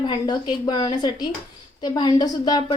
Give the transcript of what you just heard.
भांडं केक बनवण्यासाठी, ते भांडंसुद्धा आपण.